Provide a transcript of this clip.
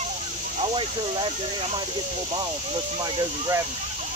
I'll wait till the afternoon. I might have to get some more balls unless somebody goes and grabs them.